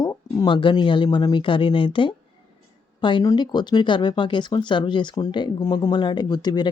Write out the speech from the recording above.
మగ్గనియాలి మనం ఈ కర్రీని అయితే. పైనుండి కొత్తిమీర కరివేపాకు వేసుకొని సర్వ్ చేసుకుంటే గుమగుమలాడే గుత్తి బీర.